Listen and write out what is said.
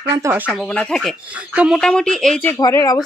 আক্রান্ত হওয়ার সম্ভাবনা থাকে। তো মোটামুটি এই যে ঘরের অবস্থা।